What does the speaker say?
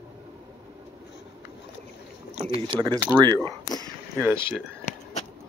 You look at this grill. Look at that shit.